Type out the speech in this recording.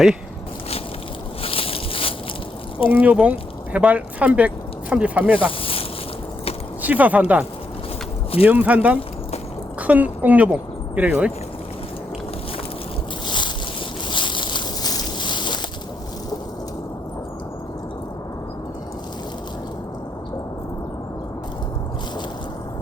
옥녀봉 해발 333m, 시사산단, 미음산단, 큰 옥녀봉 이래요.